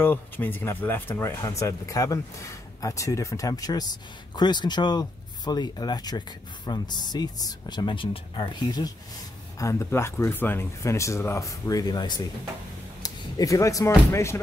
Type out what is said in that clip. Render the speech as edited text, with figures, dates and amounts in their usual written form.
Which means you can have the left and right hand side of the cabin at two different temperatures. Cruise control, fully electric front seats, which I mentioned are heated, and the black roof lining finishes it off really nicely. If you'd like some more information about